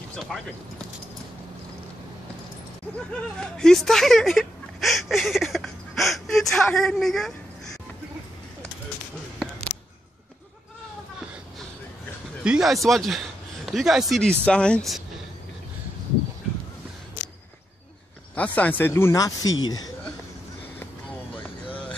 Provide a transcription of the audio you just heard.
Keep yourself hydrated. He's tired. You tired, nigga? Do you guys watch? Do you guys see these signs? That sign said, do not feed. Oh my god.